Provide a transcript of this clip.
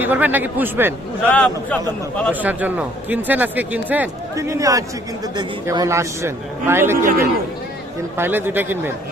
করবেন নাকি পুষবেন? পুষার জন্য। কিনছেন আজকে? কিনছেন? কিনে নিয়ে আসছি, কিন্তু দেখি। কেবল আসছেন, পাইলে কিনবেন, পাইলে দুইটা কিনবেন।